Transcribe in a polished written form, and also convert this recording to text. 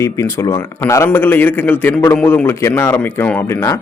பிபின்னு சொல்லுவாங்க. இப்போ நரம்புகளில் இறுக்கங்கள் தென்படும் போது உங்களுக்கு என்ன ஆரம்பிக்கும் அப்படின்னா,